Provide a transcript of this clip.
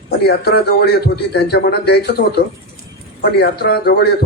पण यात्रा जवळ येत होती, त्यांच्या मनात द्यायचंच होतं, पण यात्रा जवळ येत.